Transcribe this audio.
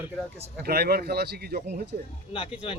Driver খালাসি কি জখম হয়েছে? না, কিছু হয়নি।